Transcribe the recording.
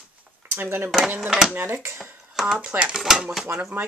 I'm going to bring in the magnetic platform with one of my